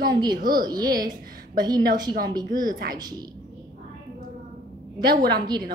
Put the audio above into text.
Gonna get hooked, yes, but he knows she gonna be good type shit. That's what I'm getting.